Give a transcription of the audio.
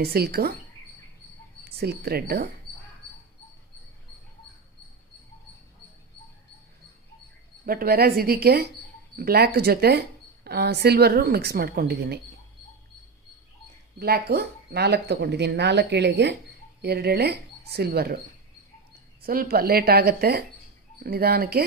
Silk thread. But whereas ಇದಕ್ಕೆ black ಜೊತೆ silver mix ಮಾಡ್ಕೊಂಡಿದ್ದೀನಿ. ಬ್ಲ್ಯಾಕು 4 ತೊಗೊಂಡಿದ್ದೀನಿ, 4 ಎಳೆಗೆ 2 ಎಳೆ ಸಿಲ್ವರು. ಸ್ವಲ್ಪ ಲೇಟ್ ಆಗುತ್ತೆ, ನಿಧಾನಕ್ಕೆ.